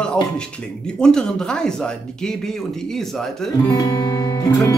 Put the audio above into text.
Auch nicht klingen. Die unteren drei Saiten, die G, B und die E-Saite, die können